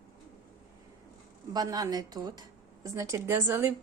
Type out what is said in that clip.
Банани тут. Значить, для заливки.